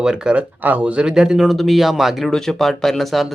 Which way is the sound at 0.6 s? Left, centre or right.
Right.